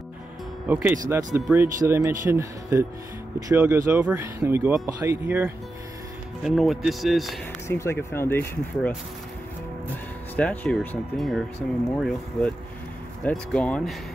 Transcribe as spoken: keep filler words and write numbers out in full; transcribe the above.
Okay, so that's the bridge that I mentioned that the trail goes over. Then we go up a height here. I don't know what this is. It seems like a foundation for a, a statue or something, or some memorial, but that's gone.